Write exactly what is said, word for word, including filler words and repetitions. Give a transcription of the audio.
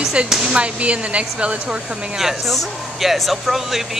You said you might be in the next Bellator coming in Yes. October? Yes, I'll probably be.